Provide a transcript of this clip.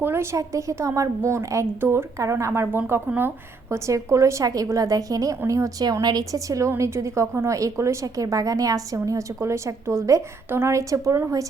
কলই শাক দেখে তো আমার বোন এক দৌড়, কারণ আমার বোন কখনো হচ্ছে কলই শাক এগুলো দেখেনি। উনি হচ্ছে ওনার ইচ্ছে ছিল উনি যদি কখনো এই কলই শাকের বাগানে আসে উনি হচ্ছে কলই শাক তুলবে, তো ওনার ইচ্ছে পূরণ হয়েছে।